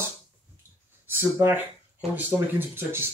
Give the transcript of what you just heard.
Sit back, hold your stomach in to protect your